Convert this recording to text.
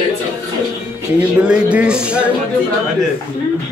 Can you believe this?